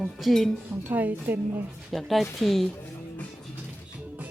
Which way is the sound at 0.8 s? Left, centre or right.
Right.